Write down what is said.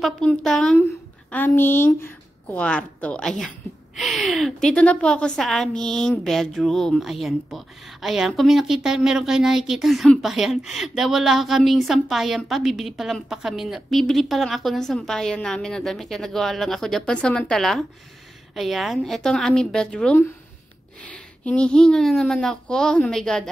Papuntang aming kwarto. Ayan. Dito na po ako sa aming bedroom. Ayan po. Ayan. Kung may nakita, meron kayo nakikita ng sampayan. Dahil wala kaming sampayan pa. Bibili pa lang ako ng sampayan namin na dami. Kaya nagawa lang ako dyan. Pansamantala. Ayan. Ito ang aming bedroom. Hinihingal na naman ako. Oh my God.